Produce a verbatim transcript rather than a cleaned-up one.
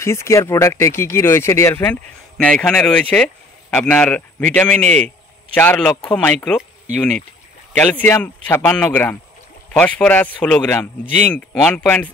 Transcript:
Fish care প্রোডাক্টে কী কী রয়েছে dear friend? না, এখানে রয়েছে আপনার ভিটামিন এ চার লক্ষ micro unit, calcium ছাপান্ন গ্রাম, ফসফরাস ষোলো গ্রাম, zinc one point.